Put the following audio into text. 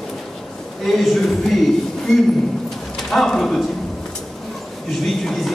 Et je fais un prototype que je vais utiliser.